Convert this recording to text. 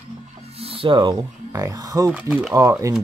So, I hope you all enjoyed.